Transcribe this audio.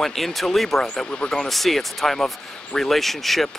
Went into Libra that we were going to see. It's a time of relationship.